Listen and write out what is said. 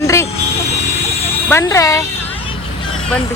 ಬನ್ರಿ, ಬಂದ್ರೆ ಬನ್ರಿ.